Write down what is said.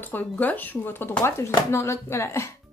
Votre gauche ou votre droite, non, l'autre, voilà.